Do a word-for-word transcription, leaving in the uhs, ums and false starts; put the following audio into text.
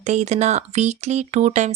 ಇದನ್ನು weekly two times.